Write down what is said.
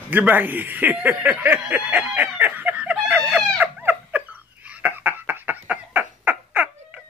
Get back here.